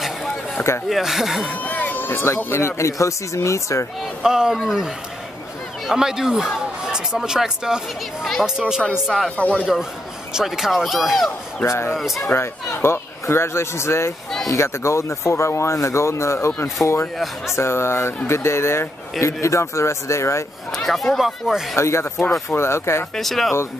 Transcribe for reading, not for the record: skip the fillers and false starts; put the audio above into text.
Okay. Yeah. It's like any postseason meets or? I might do some summer track stuff. I'm still trying to decide if I want to go straight to college or right. Well, congratulations today. You got the gold in the 4x1, the gold in the open 4. Yeah. So good day there. Yeah, you're done for the rest of the day, right? Got 4x4. Oh, you got the 4x4. Okay. I finish it up. Well,